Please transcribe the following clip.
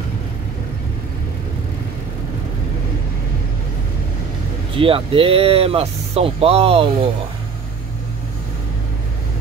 Diadema, São Paulo.